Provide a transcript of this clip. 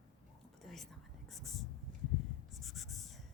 Подивись на мене. Кс-кс. Кс-кс-кс.